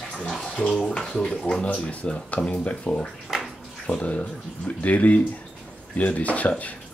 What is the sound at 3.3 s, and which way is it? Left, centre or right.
Bathtub, centre.